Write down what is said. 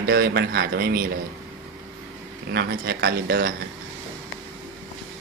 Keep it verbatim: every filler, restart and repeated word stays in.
Reader ปัญหาจะไม่มีเลย แนะนำให้ใช้ card reader ฮะ